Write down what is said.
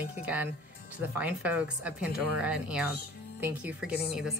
Thank you again to the fine folks at Pandora and AMP. Thank you for giving me this